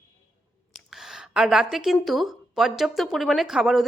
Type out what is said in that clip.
আর রাতে কিন্তু পর্যাপ্ত পরিমাণে খাবার ওদের।